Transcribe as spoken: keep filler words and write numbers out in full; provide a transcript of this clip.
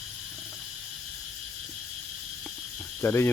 จะได้ยิน